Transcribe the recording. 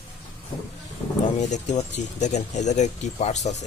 তো আমি দেখতে পাচ্ছি, দেখেন এই জায়গায় একটি পার্টস আছে।